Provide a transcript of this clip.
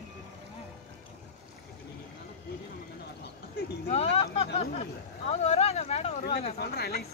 அவங்க வருவாங்க, மேடம் வருவாங்க. சொல்றேன்.